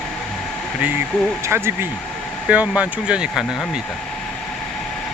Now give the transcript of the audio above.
그리고 차지비 회원만 충전이 가능합니다.